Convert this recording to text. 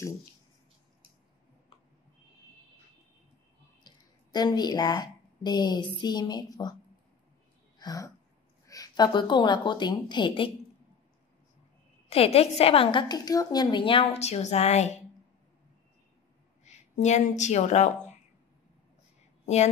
Đơn vị là decimet vuông. Đó. Và cuối cùng là cô tính thể tích. Thể tích sẽ bằng các kích thước nhân với nhau, chiều dài nhân chiều rộng nhân.